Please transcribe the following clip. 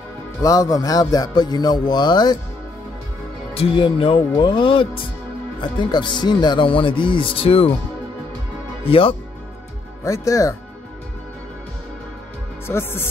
A lot of them have that, but you know what? Do you know what? I think I've seen that on one of these too. Yup, right there. So it's the